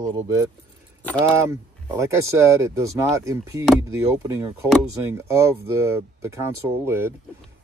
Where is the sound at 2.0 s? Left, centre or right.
Centre.